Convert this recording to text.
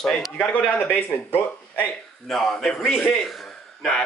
Hey, you got to go down the basement. Go. Hey. Nah, if we hit, nah.